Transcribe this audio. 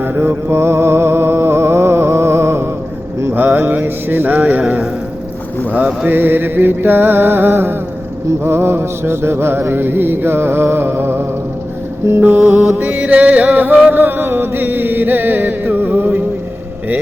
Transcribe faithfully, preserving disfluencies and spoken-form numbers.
পর ভাঙিস নায়া ভাপের বিটা বসত বাড়ি গ। নদীরে ও নদীরে তুই।